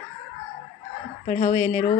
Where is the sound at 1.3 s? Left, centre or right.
Left.